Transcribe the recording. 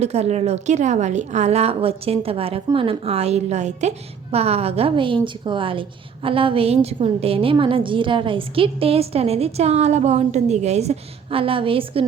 కలర్లోకి రావాలి. అలా వచ్చేంత వరకు మనం ఆయిల్లో అయితే బాగా వేయించుకోవాలి. అలా వేయించుకుంటేనే మన జీరా రైస్కి టేస్ట్ అనేది చాలా బాగుంటుంది గైస్. అలా వేసుకున్న.